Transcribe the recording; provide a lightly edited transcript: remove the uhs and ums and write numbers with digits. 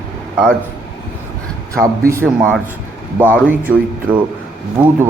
আজ 26শে মার্চ, 12ই চৈত্র, বুধবার।